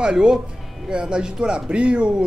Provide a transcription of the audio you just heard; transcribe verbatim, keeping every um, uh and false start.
Trabalhou na Editora Abril,